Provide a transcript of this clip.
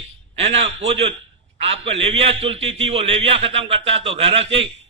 है ना, वो जो आपको लेविया तुलती थी वो लेविया खत्म करता है तो घर से।